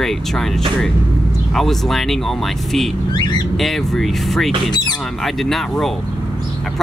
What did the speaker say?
Trying to trick. I was landing on my feet every freaking time. I did not roll. I